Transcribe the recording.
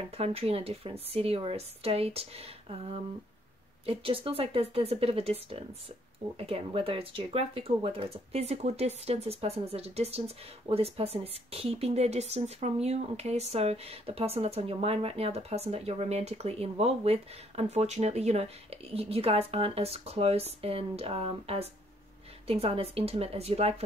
Country, in a different city or a state. It just feels like there's a bit of a distance. Again, whether it's geographical, whether it's a physical distance, this person is at a distance, or this person is keeping their distance from you, okay? So the person that's on your mind right now, the person that you're romantically involved with, unfortunately, you guys aren't as close and as things aren't as intimate as you'd like for